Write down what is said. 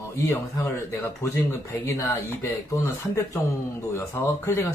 이 영상을 내가 보증금 100이나 200 또는 300 정도여서 클릭할